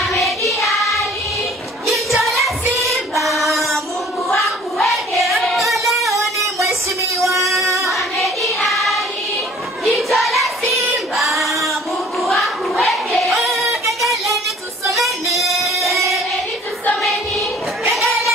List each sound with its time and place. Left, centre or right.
0.0 s choir: centre
1.9 s music: centre
4.4 s singing: centre
7.2 s music: centre
7.5 s female singing: right
7.8 s child singing: centre
15.0 s music: centre
17.8 s a sound: centre